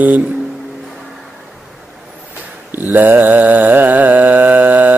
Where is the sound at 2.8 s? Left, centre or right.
Right.